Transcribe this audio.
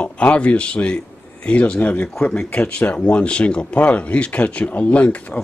Obviously, he doesn't have the equipment to catch that one single particle. He's catching a length of